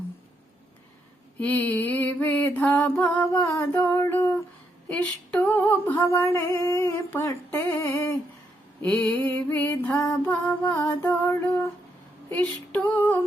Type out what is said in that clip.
ಈ ವಿಧ ಭವದೊಳು ಇಷ್ಟು ಭವಣೆ ಪಟ್ಟೆ, ಈ ವಿಧ ಭವದೊಳು ಇಷ್ಟು.